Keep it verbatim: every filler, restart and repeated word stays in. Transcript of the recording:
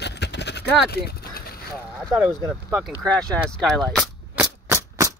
God damn. Oh, I thought I was gonna fucking crash that skylight.